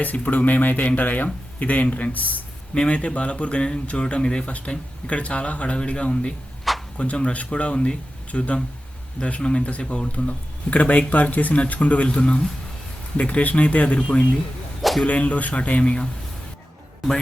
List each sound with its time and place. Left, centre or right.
0.0 s speech: left
2.7 s speech: left
14.8 s arrow: centre
15.0 s speech: left